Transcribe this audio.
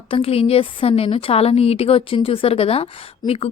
మొత్తం క్లీన్ చేసేసాను నేను. చాలా నీట్గా వచ్చింది చూసారు కదా. మీకు.